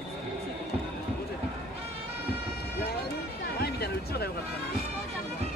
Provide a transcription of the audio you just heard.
いや、前みたいなうちわが良かったな。